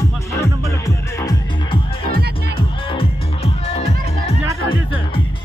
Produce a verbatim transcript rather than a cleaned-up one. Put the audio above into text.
મારો નંબર લખી લે. યાદ રાખજે છે.